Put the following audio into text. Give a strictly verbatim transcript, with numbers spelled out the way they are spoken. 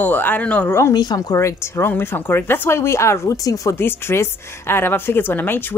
I don't know, wrong me if I'm correct, wrong me if I'm correct. That's why we are rooting for this dress uh, ravapfekedzwa naMai.